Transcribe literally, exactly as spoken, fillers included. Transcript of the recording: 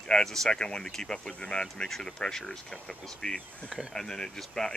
Adds a second one to keep up with demand to make sure the pressure is kept up to speed. Okay. And then it just